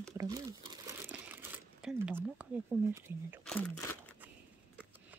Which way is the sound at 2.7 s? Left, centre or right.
Centre.